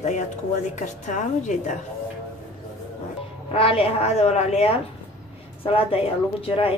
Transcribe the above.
Ayaad ku wadi kartaa, majeedaa. Raali ahaada walaalayaal, salaada ayaa lagu jiraa.